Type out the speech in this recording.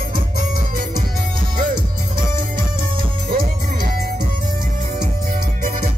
Hey.